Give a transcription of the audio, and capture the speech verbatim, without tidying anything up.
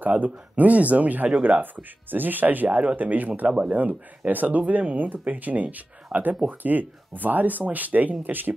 Nos exames radiográficos? Seja estagiário ou até mesmo trabalhando, essa dúvida é muito pertinente, até porque várias são as técnicas que